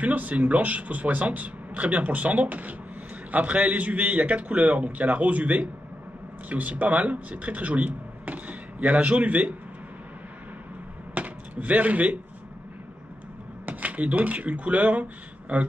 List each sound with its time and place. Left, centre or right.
0.0 s a man's voice: right
11.1 s speech: right
13.7 s speech: right